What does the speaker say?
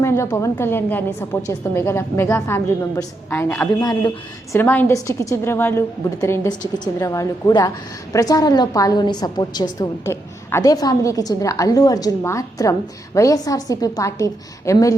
సమయంలో పవన్ కళ్యాణ్ గారిని సపోర్ట్ చేస్తూ mega family members, ఆయన అభిమానులు, సినిమా ఇండస్ట్రీకి చెందిన వాళ్ళు, బుల్లితెర ఇండస్ట్రీకి చెందిన వాళ్ళు కూడా ప్రచారంలో పాల్గొని సపోర్ట్ చేస్తూ ఉంటే, అదే ఫ్యామిలీకి చెందిన అల్లు అర్జున్ మాత్రం వైఎస్ఆర్సీపీ పార్టీ ఎమ్మెల్యే.